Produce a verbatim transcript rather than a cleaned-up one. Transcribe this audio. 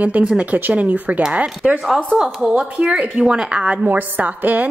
Things in the kitchen and you forget. There's also a hole up here if you want to add more stuff in.